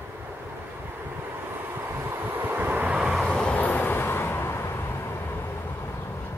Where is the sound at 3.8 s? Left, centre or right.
Left.